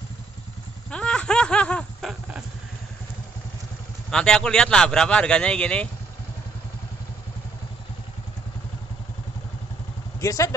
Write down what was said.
Nanti aku lihat lah berapa harganya gini. Gear set.